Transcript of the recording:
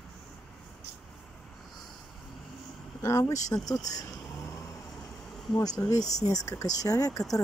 А обычно тут можно увидеть несколько человек, которые